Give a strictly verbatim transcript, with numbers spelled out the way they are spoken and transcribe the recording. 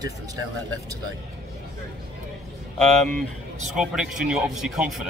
Difference down that left today. Um, score prediction, you're obviously confident.